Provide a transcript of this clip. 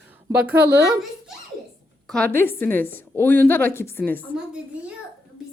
Bakalım. Kardeş değiliz. Kardeşsiniz. Oyunda rakipsiniz. Ama dedin ya biz.